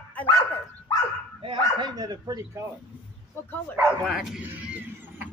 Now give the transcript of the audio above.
I like her. Hey, I painted a pretty color. What color? Black.